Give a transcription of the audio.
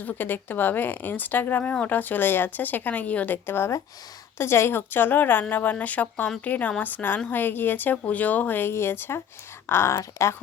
ফেসবুকে দেখতে পাবে, ইনস্টাগ্রামেও ওটা চলে যাচ্ছে, সেখানে গিয়েও দেখতে পাবে। তো যাই হোক, চলো রান্না বান্না সব কমপ্লিট, আমার স্নান হয়ে গিয়েছে, পুজোও হয়ে গিয়েছে। আর এখন।